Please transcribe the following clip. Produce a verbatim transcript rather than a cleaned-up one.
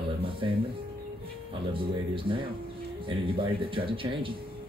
I love my family. I love the way it is now. And anybody that tries to change it,